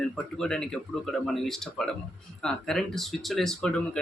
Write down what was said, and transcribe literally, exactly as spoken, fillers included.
పట్టుకోవడానికి ఎప్పుడూ కూడా మనం ఇష్టపడము. ఆ కరెంటు స్విచ్లు వేసుకోవడం.